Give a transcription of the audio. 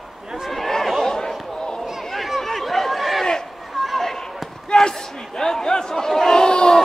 Yes! Yes!